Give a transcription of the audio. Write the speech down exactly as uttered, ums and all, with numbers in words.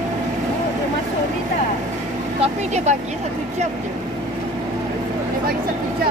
Oh, dia masuk ni tak? Tapi dia bagi satu jam je. Dia bagi satu jam.